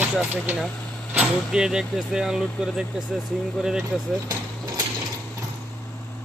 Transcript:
আছে কিনা। লোড দিয়ে দেখতেছে, আনলোড করে দেখতেছে, সুইং করে দেখতেছে।